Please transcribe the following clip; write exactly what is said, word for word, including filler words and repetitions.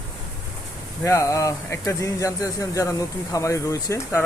ভাইয়া, আহ, একটা জিনিস জানতে চাচ্ছিলাম, যারা নতুন খামারি রয়েছে তারা।